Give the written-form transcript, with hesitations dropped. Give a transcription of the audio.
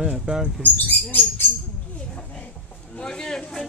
Yeah, barricade. Morgan and.